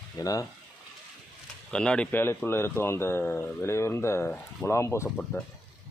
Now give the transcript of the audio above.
ஏன்னா கண்ணாடி பேழைக்குள்ளே இருக்கும் அந்த விலையுயர்ந்த முலாம் பூசப்பட்ட.